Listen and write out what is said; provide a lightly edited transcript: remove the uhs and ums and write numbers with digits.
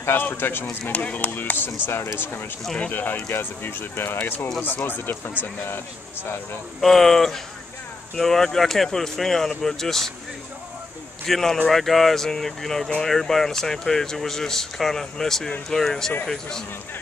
Pass protection was maybe a little loose in Saturday's scrimmage compared to how you guys have usually been. I guess what was the difference in that Saturday? No, I can't put a finger on it, but just getting on the right guys and, you know, going everybody on the same page. It was just kind of messy and blurry in some cases.